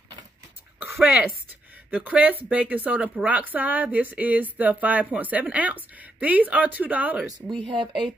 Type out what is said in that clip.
Crest. The Crest Baking Soda Peroxide. This is the 5.7 ounce. These are $2. We have a